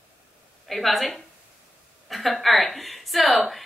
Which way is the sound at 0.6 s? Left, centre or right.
Centre.